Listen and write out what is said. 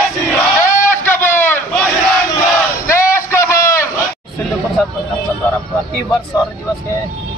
देश का बोल, देश का बोल। सिल्लू प्रसाद बजरंग दल द्वारा प्रति वर्ष शौर्य दिवस के।